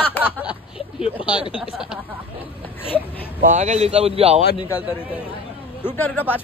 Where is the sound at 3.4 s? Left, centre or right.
Right.